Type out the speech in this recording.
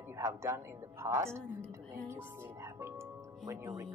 You have done in the past to make you feel happy. When you